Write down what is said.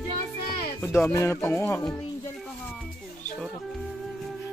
Ang dami na napanguha oh. Angel kahapon. Sarap.